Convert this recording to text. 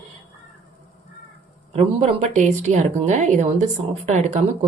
ரொம்ப ரொம்ப டேஸ்டியாக இருக்குங்க. இதை வந்து சாஃப்டாக எடுக்காமல்.